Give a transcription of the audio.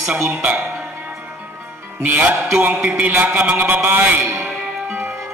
Sa buntag, niadto ang pipila ka mga babae.